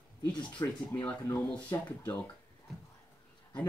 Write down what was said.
He just treated me like a normal shepherd dog. I